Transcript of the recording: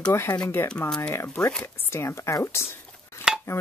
Go ahead and get my brick stamp out. And